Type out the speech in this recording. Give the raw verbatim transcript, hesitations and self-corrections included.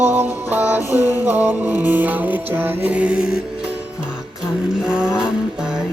งป่ามืองอมเหงาใจ ฝากคำถามไป